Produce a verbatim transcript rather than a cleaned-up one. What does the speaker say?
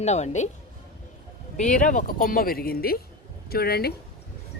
ఉన్నవండి. బీర ఒక కొమ్మ పెరిగింది చూడండి.